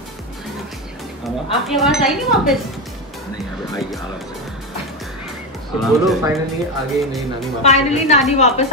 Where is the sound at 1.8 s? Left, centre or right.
Centre.